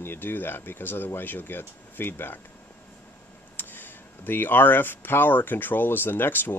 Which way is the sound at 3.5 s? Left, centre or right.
Left.